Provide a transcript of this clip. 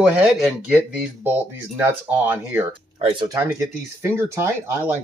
Go ahead and get these nuts on here. All right, so time to get these finger tight. I like